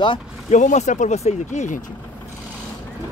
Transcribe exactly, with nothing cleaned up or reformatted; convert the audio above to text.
Tá? E eu vou mostrar para vocês aqui, gente.